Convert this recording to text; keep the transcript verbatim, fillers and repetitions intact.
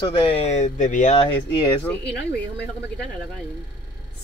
De, de viajes y eso. Sí, y no, y mi hijo me dijo que me quitara la calle.